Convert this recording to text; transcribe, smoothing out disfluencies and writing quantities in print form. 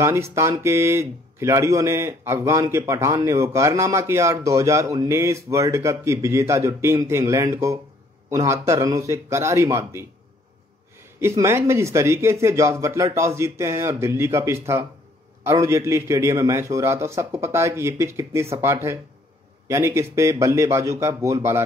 अफगानिस्तान के खिलाड़ियों ने, अफगान के पठान ने वो कारनामा किया और 2019 वर्ल्ड कप की विजेता जो टीम थी इंग्लैंड को 69 रनों से करारी मात दी। इस मैच में जिस तरीके से Jos Buttler toss जीतते हैं और दिल्ली का पिच था, अरुण जेटली स्टेडियम में मैच हो रहा था, सबको पता है कि ये पिच कितनी सपाट है, यानी कि इस पे बल्लेबाजों का बोलबाला।